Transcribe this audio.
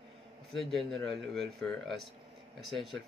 Of the general welfare as essential.